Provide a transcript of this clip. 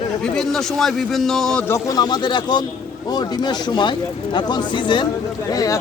বিভিন্ন সময় বিভিন্ন, যখন আমাদের এখন ডিমের সময়, এখন সিজন।